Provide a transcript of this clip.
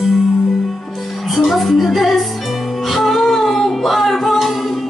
So asking this whole wide world.